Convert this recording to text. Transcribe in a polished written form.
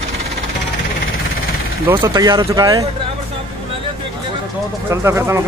दोस्तों तैयार हो चुका है, चलता फिरता।